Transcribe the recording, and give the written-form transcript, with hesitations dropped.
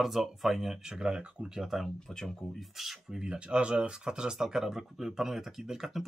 Bardzo fajnie się gra, jak kulki latają po ciemku i widać. A że w kwaterze Stalkera panuje taki delikatny